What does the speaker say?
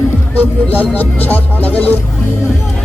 ปึ๊บแล้วชักแล้วก็รีบ